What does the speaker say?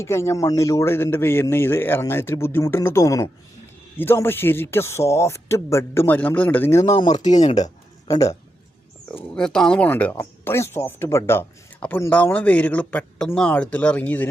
കഴിഞ്ഞാൽ മണ്ണിലൂടെ ഇതിന്റെ വേരിനെ ഇത് ഇറങ്ങാൻ ഇത്തിരി ബുദ്ധിമുട്ടുണ്ട് തോന്നണു. ഇതാകുമ്പോൾ ശരിക്കും സോഫ്റ്റ് ബെഡ് മാതിരി നമ്മൾ കണ്ടത് ഇങ്ങനെ ഒന്ന് അമർത്തി കഴിഞ്ഞാൽ കണ്ട താന്ന് പോകണുണ്ട്, അത്രയും സോഫ്റ്റ് ബെഡാണ്. അപ്പോൾ ഉണ്ടാവുന്ന വേരുകൾ പെട്ടെന്ന് ആഴത്തിലിറങ്ങി ഇതിന്.